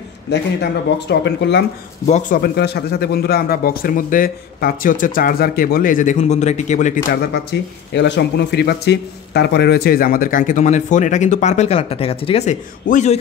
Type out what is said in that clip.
দেখেন এটা আমরা বক্সটা ওপেন করলাম। বক্স ওপেন করার সাথে সাথে বন্ধুরা আমরা বক্সের মধ্যে পাচ্ছি হচ্ছে চার্জার কেবল। এই যে দেখুন বন্ধুরা, একটি কেবল একটি চার্জার পাচ্ছি, এগুলো সম্পূর্ণ ফ্রি পাচ্ছি। তারপরে রয়েছে এই যে আমাদের কাঙ্ক্ষিত মানের ফোন, এটা কিন্তু পার্পেল কালারটা দেখাচ্ছি, ঠিক আছে? ওই যে।